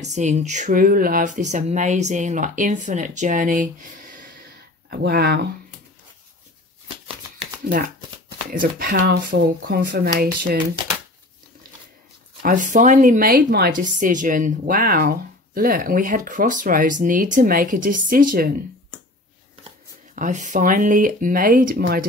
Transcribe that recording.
Seeing true love, this amazing, like, infinite journey. Wow. That is a powerful confirmation. I finally made my decision. Wow. Look, and we had crossroads, need to make a decision. I finally made my